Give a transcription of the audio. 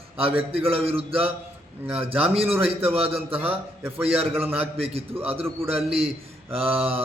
ಆ ವ್ಯಕ್ತಿಗಳ ವಿರುದ್ಧ ಜಾಮೀನು ರಹಿತವಾದಂತಹ FIRಗಳನ್ನು ಹಾಕಬೇಕಿತ್ತು. ಆದರೂ ಕೂಡ ಅಲ್ಲಿ.